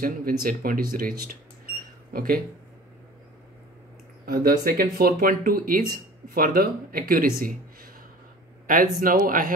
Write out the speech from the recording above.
When set point is reached. Okay, the second 4.2 is for the accuracy. As now I